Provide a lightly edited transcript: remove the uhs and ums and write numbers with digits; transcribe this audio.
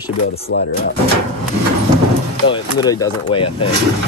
Should be able to slide her out. Oh, it literally doesn't weigh a thing.